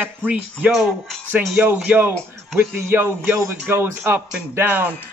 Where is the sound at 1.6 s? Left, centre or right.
Right.